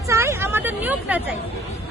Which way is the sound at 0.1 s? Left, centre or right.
Centre.